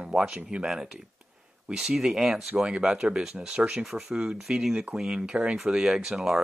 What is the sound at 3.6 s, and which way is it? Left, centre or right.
Speech, centre.